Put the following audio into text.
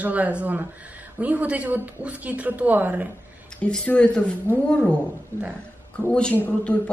Жилая зона. У них вот эти вот узкие тротуары. И все это в гору. Да. Очень крутой.